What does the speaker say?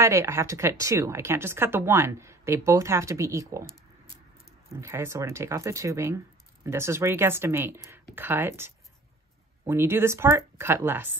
It, I have to cut two. I can't just cut the one. They both have to be equal. Okay, so we're gonna take off the tubing. And this is where you guesstimate. Cut. When you do this part, cut less.